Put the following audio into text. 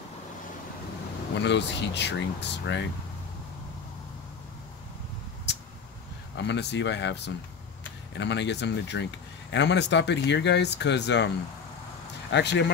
One of those heat shrinks, right? I'm gonna see if I have some, and I'm gonna get something to drink. And I'm gonna stop it here, guys, because actually I'm